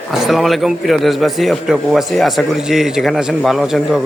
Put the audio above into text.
আসসালামু আলাইকুম প্রিয় দেশবাসী, প্রিয় প্রবাসী, আশা করি যে যেখানে আছেন ভালো আছেন, দোয়া।